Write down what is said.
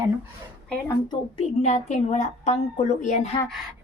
Ano? Ayan ang tubig natin. Wala pang kulo yan ha.